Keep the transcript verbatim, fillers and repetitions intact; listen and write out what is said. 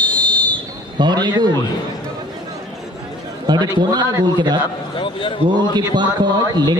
और ये गोल अड़ी कोना गोल के बाद गोलकीपर को।